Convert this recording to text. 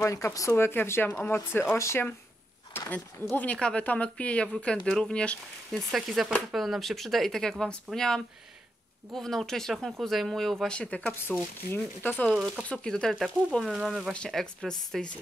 Kapsułek ja wzięłam o mocy 8. Głównie kawę Tomek pije, ja w weekendy również, więc taki zapas na pewno nam się przyda i tak jak Wam wspomniałam, główną część rachunku zajmują właśnie te kapsułki. To są kapsułki do Delta Q, bo my mamy właśnie ekspres z tej